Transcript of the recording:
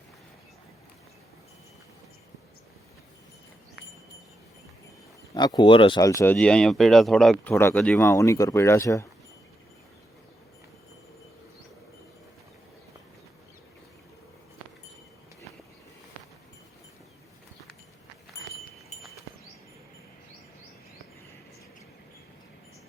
આખું વરસ હાલશે. હજી અહીંયા પડ્યા થોડાક થોડાક, હજી માં ઓનીકર પડ્યા છે.